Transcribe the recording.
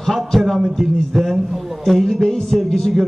Hak kelamı dilinizden, Ehl-i Beyt sevgisi.